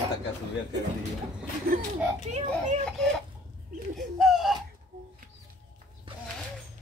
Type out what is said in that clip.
Hasta que subió aquel día.